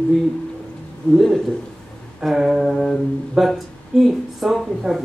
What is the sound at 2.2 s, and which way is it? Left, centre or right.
Speech, centre.